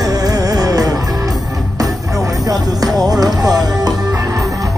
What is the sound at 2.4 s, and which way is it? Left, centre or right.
Music, right.